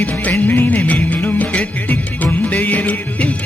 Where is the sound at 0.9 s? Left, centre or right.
Left.